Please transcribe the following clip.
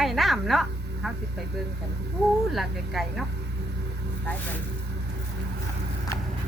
น้ำเนาะเฮาสิไปเบิ่งกันพูดละไกลๆเนาะ ไปกัน